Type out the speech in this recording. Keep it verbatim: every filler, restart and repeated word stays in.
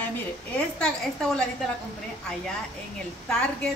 Mire, esta, esta voladita la compré allá en el Target.